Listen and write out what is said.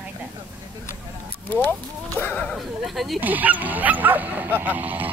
何？